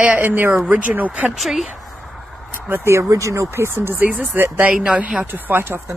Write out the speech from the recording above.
They are in their original country with the original pests and diseases that they know how to fight off.